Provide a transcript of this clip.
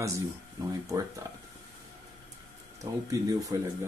Brasil, não é importado. Então o pneu foi legal.